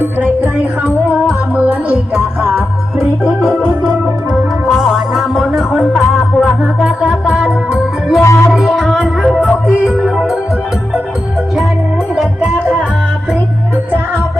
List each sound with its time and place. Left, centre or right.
0.0 s music: right
1.5 s music: right
4.7 s music: centre
8.2 s music: left
8.5 s music: centre